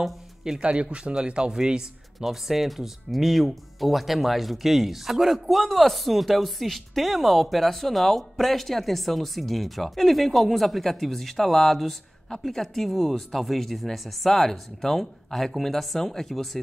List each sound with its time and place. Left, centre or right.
0.0 s a sound: centre
0.6 s speech: right
2.1 s speech: centre